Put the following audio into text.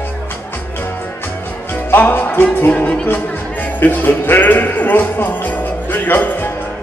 Acapulco, it's a day for fun. There you go.